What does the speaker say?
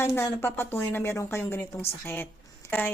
Na nagpapatunay na meron kayong ganitong sakit. Kaya